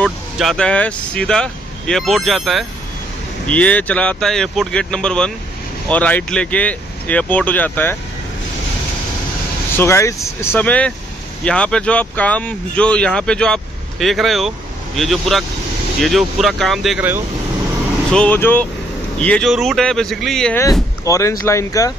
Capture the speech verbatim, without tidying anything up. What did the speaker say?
Road जाता है सीधा एयरपोर्ट जाता है, ये चला जाता है airport gate number one और राइट लेके एयरपोर्ट हो जाता है। सो गाइस, इस समय यहाँ पे जो आप काम जो यहाँ पे जो आप देख रहे हो, ये जो पूरा ये जो पूरा काम देख रहे हो, सो वो जो ये जो रूट है बेसिकली ये है ऑरेंज लाइन का।